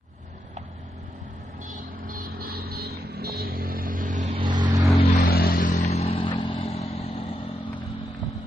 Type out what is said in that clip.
(no speech)